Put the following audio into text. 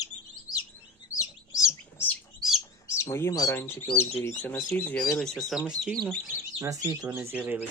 Мої маранчики, ось дивіться, на світ з'явилися самостійно, на світ вони з'явилися.